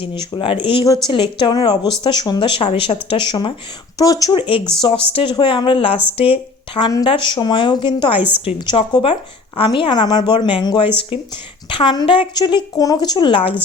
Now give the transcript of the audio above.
জিনিসগুলো। আর এই হচ্ছে লেক টাউনের অবস্থা সন্ধ্যা 7:30টার সময়। প্রচুর এক্সস্টেড হয়ে আমরা লাস্টে ঠান্ডার সময়েও কিন্তু ice cream, chocobar, আমি আর আমার বর mango ice cream. ঠান্ডা অ্যাকচুয়ালি কোনো কিছু লাগছে।